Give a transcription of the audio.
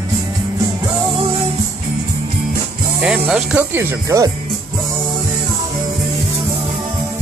Damn, those cookies are good.